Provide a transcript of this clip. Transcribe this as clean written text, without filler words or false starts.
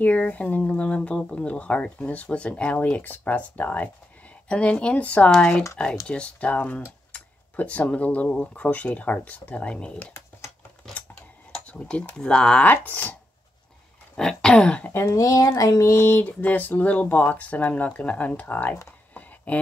Here, and then a little envelope and little heart. And this was an AliExpress die. And then inside, I just put some of the little crocheted hearts that I made. So we did that. And then I made this little box that I'm not going to untie.